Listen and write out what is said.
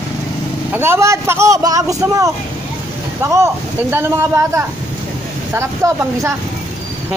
Kagawad, pako, baka gusto mo. Pako, tinda ng mga bata. Sarap to, panggisa.